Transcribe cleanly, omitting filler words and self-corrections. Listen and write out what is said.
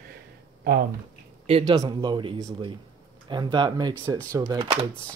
It doesn't load easily, and that makes it so that it's